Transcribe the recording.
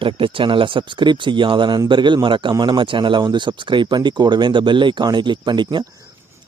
Tractor சேனலை subscribe செய்யாத நண்பர்கள் மறக்காமல் நம்ம சேனலை வந்து சப்ஸ்கிரைப் பண்ணி கூடவே இந்த பெல் ஐக்கானை கிளிக் பண்ணிக்கங்க.